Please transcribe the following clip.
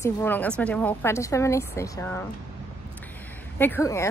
Die Wohnung ist mit dem Hochbett, ich bin mir nicht sicher. Wir gucken.